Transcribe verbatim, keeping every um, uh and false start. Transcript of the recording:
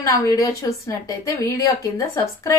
నా వీడియో చూసినట్టయితే వీడియో కింద సబ్స్క్రైబ్.